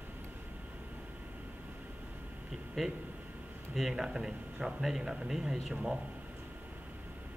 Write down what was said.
គីពេកយើងដាក់ទៅនេះ ក្របភ្នែកយើងដាក់ទៅនេះ ហើយច្រមុះ។